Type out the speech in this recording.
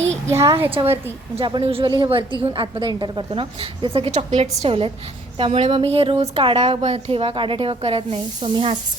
ह्याच्यावरती म्हणजे आपण युजली हे वरती घेऊन आतमध्ये एंटर करतो ना, जसं की चॉकलेट्स ठेवलेत, त्यामुळे मग मी हे रोज काढा ठेवा काढा ठेवा करत नाही. सो मी हा.